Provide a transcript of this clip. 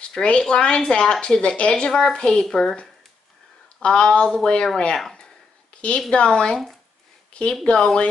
Straight lines out to the edge of our paper all the way around. Keep going, keep going.